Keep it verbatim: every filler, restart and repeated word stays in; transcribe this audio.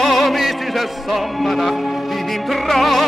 Ist diese Sommernacht im Traum.